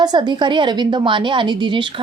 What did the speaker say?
अधिकारी अरविंद माने आणि दिनेश.